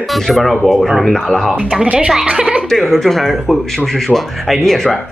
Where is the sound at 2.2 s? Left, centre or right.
Centre.